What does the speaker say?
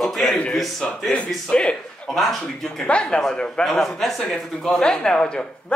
Térjünk vissza, térjünk vissza. A második gyökerünk. Benne vagyok, benne. Na most beszélgethetünk arról. Benne vagyok.